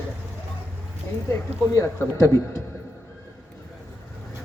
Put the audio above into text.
গেইনটা একটু কমিয়ে রাখতে হবে একটা বিট।